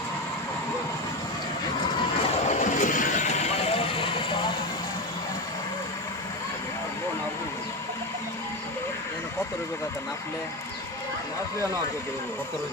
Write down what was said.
কত রইব কাকা নাপলে? কত?